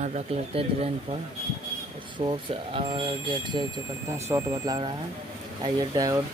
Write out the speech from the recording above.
रख लेते हैं ड्रेन पर, सोर्स और गेट से चेक करते हैं, शॉर्ट बतला रहा है। ये डायोड।